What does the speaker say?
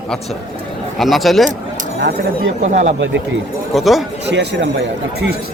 আচ্ছা, আর না চাইলে? না চাইলে দুই এক কথা আলাপ ভাই বিক্রি। কত? 86 দাম ভাই, একদম ফিক্সড।